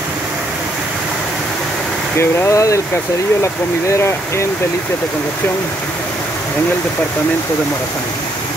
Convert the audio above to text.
Quebrada del Caserío La Comidera en Delicias de Concepción, en el departamento de Morazán.